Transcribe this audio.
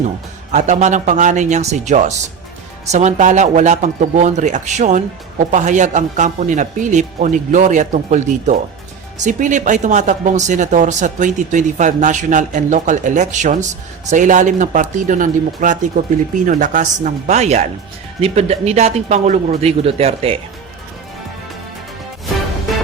At ama ng panganay niyang si Joss. Samantala, wala pang tugon, reaksyon o pahayag ang kampo ni na Philip o ni Gloria tungkol dito. Si Philip ay tumatakbong senator sa 2025 national and local elections sa ilalim ng Partido ng Demokratiko Pilipino Lakas ng Bayan ni dating Pangulong Rodrigo Duterte.